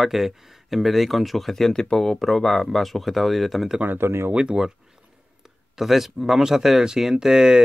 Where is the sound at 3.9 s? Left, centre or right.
Right.